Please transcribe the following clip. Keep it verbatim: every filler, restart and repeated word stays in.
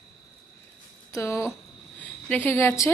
তো রেখে গেছে।